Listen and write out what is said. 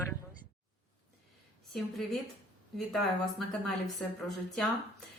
Всім привіт! Вітаю вас на каналі «Все про життя».